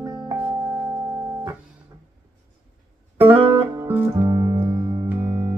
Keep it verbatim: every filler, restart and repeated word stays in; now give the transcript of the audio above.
(no speech)